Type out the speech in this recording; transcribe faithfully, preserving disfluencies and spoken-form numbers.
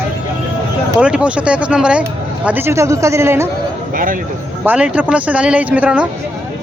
Quality पाहू शकता, एकच नंबर आहे. आधीच्या विचार दूध काय दिलेलं आहे ना? बारा लिटर. बारा लिटर प्लस झालेलं आहे मित्रांनो.